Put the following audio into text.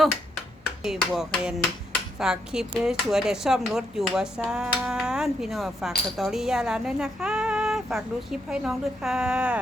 บอกให้อันฝากคลิปสวยๆแต่ซ่อมรถอยู่ว่าซ่านพี่น้องฝากสตอรี่ย่าร้านด้วยนะคะ ฝากดูคลิปให้น้องด้วยค่ะ